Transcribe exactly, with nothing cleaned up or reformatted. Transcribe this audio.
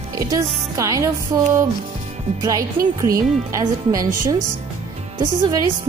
It is kind of a brightening cream as it mentions. This is a very